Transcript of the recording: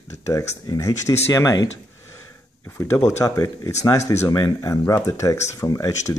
The text in HTC M8, if we double tap it, it's nicely zoom in and wrap the text from edge to